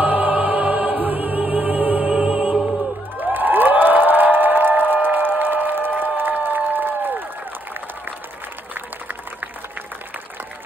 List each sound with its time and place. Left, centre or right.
0.0 s music: right
2.1 s music: centre
3.2 s a sound: right